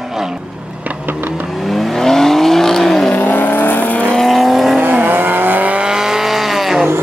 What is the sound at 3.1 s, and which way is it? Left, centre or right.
Vehicle, left.